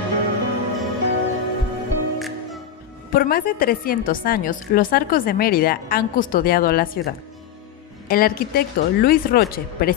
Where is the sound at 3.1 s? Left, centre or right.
Centre.